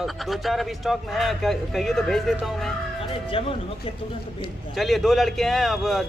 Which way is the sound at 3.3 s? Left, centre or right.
Left.